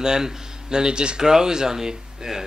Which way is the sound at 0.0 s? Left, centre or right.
Centre.